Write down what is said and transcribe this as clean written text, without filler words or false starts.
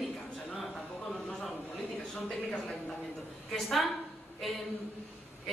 O sea, no, tampoco no son políticas, son técnicas del ayuntamiento, que están en